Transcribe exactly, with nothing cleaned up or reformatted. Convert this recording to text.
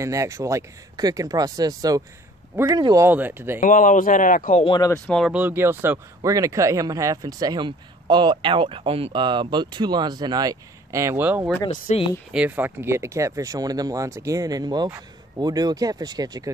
And the actual like cooking process. So we're gonna do all that today. And while I was at it, I caught one other smaller bluegill, so we're gonna cut him in half and set him all out on uh, both two lines tonight. And well, we're gonna see if I can get a catfish on one of them lines again, and well, we'll do a catfish catch and cook.